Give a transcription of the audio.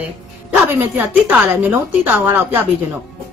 ပြပေးမယ်ကြည့်တိတာလဲမျိုးလုံးတိတာဟွာတော့ပြပေးခြင်းတော့။